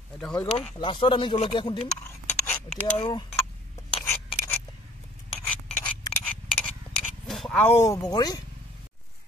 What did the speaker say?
এতিয়া হৈ গ'ল। লাষ্টত আমি জলকীয়া খুন্দিম। এতিয়া আৰু আও বগৰী।